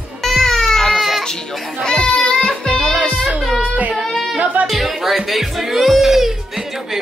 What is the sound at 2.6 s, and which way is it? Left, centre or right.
Music, centre.